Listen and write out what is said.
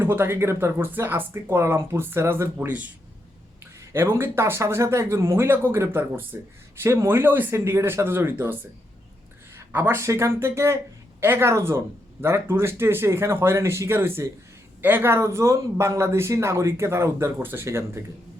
হোতাকে গ্রেপ্তার করছে আজকে কুয়ালালামপুর সেরাজের পুলিশ, এবং কি তার সাথে সাথে একজন মহিলাকেও গ্রেপ্তার করছে। সেই মহিলা ওই সিন্ডিকেটের সাথে জড়িত আছে। আবার সেখান থেকে 11 জন যারা ট্যুরিস্টে এসে এখানে হয়রানির শিকার হয়েছে, 11 জন বাংলাদেশি নাগরিককে তারা উদ্ধার করছে সেখান থেকে।